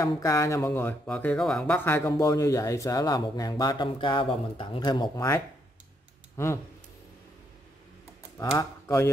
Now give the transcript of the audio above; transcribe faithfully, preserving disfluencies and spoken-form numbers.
K nha mọi người. Và khi các bạn bắt hai combo như vậy sẽ là một nghìn ba trăm k và mình tặng thêm một máy. Ừ. Đó, coi như.